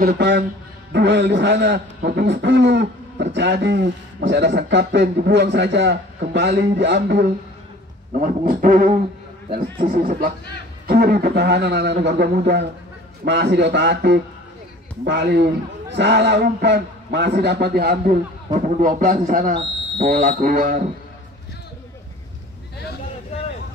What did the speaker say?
Ke depan, duel di sana, nomor 10 terjadi, masih ada sang kapten, dibuang saja, kembali diambil nomor 10 dari sisi sebelah kiri pertahanan anak-anak Garuda Muda, masih diotak-atik, kembali salah umpan, masih dapat diambil nomor 12 di sana, bola keluar.